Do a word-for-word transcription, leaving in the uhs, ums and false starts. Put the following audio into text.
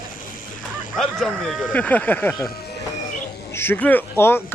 Her canlıya göre. Şükrü o.